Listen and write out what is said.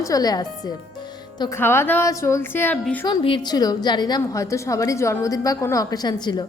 চলে আসছে। তো খাওয়া দাওয়া চলছে আর ভীষণ ভিড় ছিল, জানি না হয়তো সবারই জন্মদিন বা কোনো অকেশন ছিল।